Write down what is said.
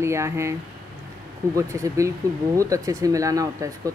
लिया है खूब अच्छे से, बिल्कुल बहुत अच्छे से मिलाना होता है इसको।